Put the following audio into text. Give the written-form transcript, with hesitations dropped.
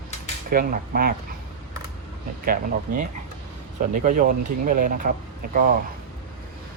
เครื่องหนักมาก นี่แกะมันออกงี้ ส่วนนี้ก็โยนทิ้งไปเลยนะครับ แล้วก็